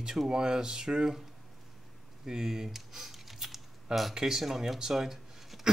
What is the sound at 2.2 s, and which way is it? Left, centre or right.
Typing, centre.